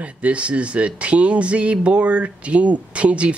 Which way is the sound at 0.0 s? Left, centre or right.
Right.